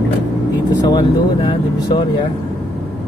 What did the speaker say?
Dito sa Juan Luna, Divisoria.